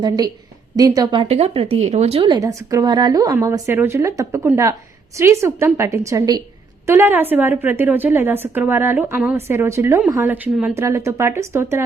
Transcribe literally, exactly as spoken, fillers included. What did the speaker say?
పొందండి. దీంతో పాటుగా ప్రతిరోజు లేదా శుక్రవారాలు, అమావాస్య రోజుల్లో తప్పకుండా శ్రీ సూక్తం పఠించండి. తులారాశి వారు ప్రతిరోజు లేదా శుక్రవారాలు, అమావాస్య రోజుల్లో మహాలక్ష్మి మంత్రాలతో పాటు స్తోత్రాలు.